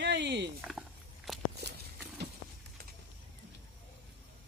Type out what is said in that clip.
Aí.